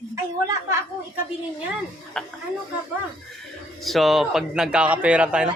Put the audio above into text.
Ay, wala pa akong ikabili niyan. Ano ka ba? So, pag nagkakapera tayo, no?